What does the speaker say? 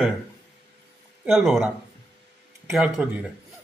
E allora, che altro dire?